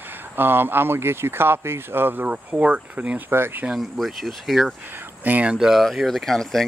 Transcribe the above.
I'm going to get you copies of the report for the inspection, which is here, and here are the kind of things.